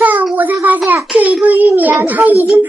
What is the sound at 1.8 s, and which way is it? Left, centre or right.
Speech, right.